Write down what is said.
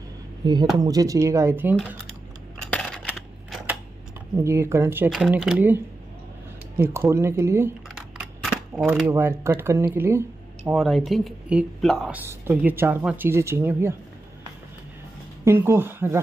ये है तो मुझे चाहिएगा I think ये करंट चेक करने के लिए, ये खोलने के लिए, और ये वायर कट करने के लिए, और I think एक प्लास। तो ये 4-5 चीज़ें चाहिए भैया, इनको रख।